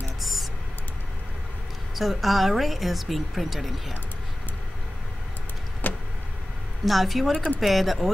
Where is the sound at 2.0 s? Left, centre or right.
Centre.